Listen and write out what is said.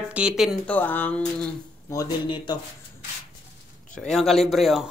Kitin to ang model nito. So, ayan kalibre oh.